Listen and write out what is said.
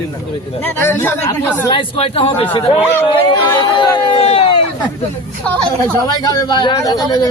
Slice কয়টা হবে সেটা? সবাই খাবে ভাই।